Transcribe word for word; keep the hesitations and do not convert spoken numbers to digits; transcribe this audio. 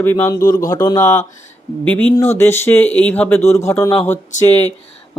বিমান দুর্ঘটনা, বিভিন্ন দেশে এইভাবে দুর্ঘটনা হচ্ছে।